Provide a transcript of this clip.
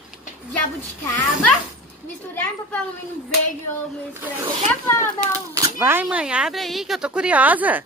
Jabuticaba, misturar em papel alumínio verde ou misturar em qualquer papel alumínio. Vai, mãe, abre aí que eu tô curiosa.